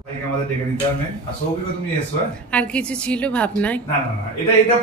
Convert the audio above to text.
ভাইকে আমাদের ডেকে নিতে হবে। আর সৌভিকও তুমি এসো। হ্যাঁ? আর কিছু ছিল ভাবনায়? না না না, এটা এটা।